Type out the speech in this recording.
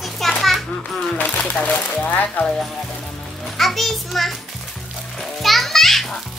Siapa? Nanti kita lihat ya kalau yang nggak ada namanya. Habis mah. Oke. Sama.